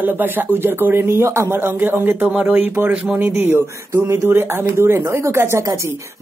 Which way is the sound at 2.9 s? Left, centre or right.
Centre.